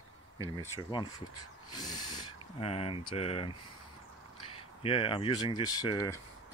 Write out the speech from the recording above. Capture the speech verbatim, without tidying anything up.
millimeter, one foot. And uh, yeah, I'm using this uh,